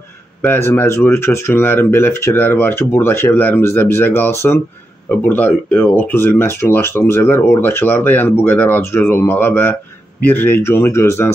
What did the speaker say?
Bəzi məcburi köçkünlərin belə fikirləri var ki, buradakı evlərimiz də bizə qalsın. Burada 30 il məskunlaşdığımız evlər, oradakılar da yəni bu qədər acgöz olmağa və bir regionu gözdən